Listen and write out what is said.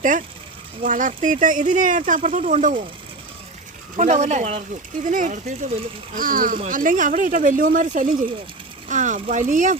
വളർത്തിയിട്ട് ഇതിനെ അപ്പുറത്തോട്ട് കൊണ്ടുപോകുമോ? കൊണ്ടുപോകും അല്ലേ? ഇതിനെ അല്ലെങ്കിൽ അവിടെ ഇട്ട വല്യമ്മമാർ ശല്യം ചെയ്യുമോ? ആ വലിയ.